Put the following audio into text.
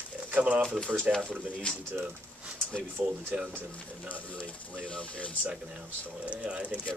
Coming off of the first half would have been easy to maybe fold the tent and not really lay it out there in the second half. So yeah, I think.